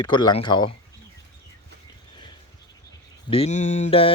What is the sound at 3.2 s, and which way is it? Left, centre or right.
Speech, centre.